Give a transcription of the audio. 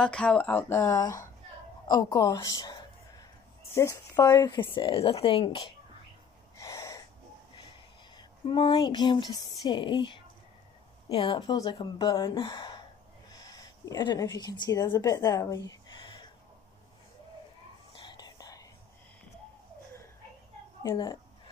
Workout out there. Oh gosh. This focuses, I think. Might be able to see. Yeah, that feels like I'm burnt. I don't know if you can see, there's a bit there where you... I don't know. Yeah, look.